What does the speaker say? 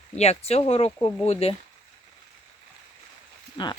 Як цього року буде.